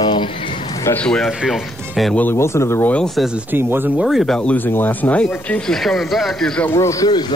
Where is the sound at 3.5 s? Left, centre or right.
Right.